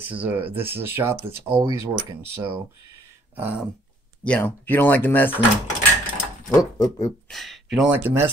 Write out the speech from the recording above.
This is a shop that's always working. So, you know, if you don't like the mess, then whoop, whoop, whoop. If you don't like the mess,